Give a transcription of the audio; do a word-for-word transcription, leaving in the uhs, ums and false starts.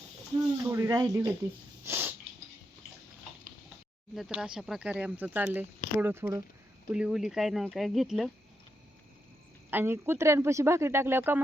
थोडी राहिली होती. तर अशा प्रकारे आमचं चाललंय. थोडं थोडं उली उली काय नाही काय घेतलं. आणि कुत्र्यांपाशी भाकरी टाकल्यावर का.